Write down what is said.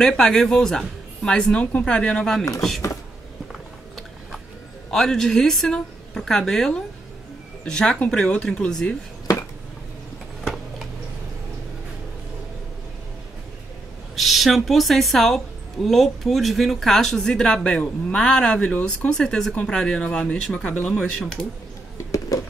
Paguei e vou usar, mas não compraria novamente. Óleo de rícino pro cabelo. Já comprei outro, inclusive. Shampoo sem sal, Low Poo Divino Cachos Hidrabel. Maravilhoso. Com certeza compraria novamente. Meu cabelo amou esse shampoo.